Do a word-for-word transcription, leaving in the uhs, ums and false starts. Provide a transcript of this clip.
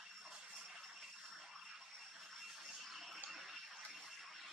(no speech)